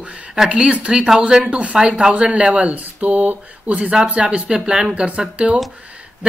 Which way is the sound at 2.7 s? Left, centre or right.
Right.